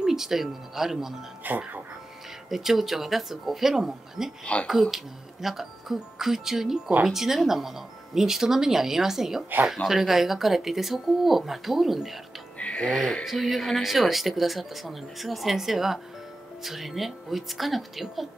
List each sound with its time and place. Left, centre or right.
0.0 s speech: centre
1.5 s speech: right
2.5 s speech: centre
4.5 s speech: left
4.9 s speech: centre
12.5 s music: left
13.2 s speech: centre